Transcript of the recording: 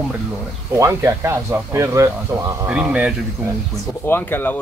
Ombrellone. O anche a casa per, insomma, per immergervi comunque. O anche al lavoro.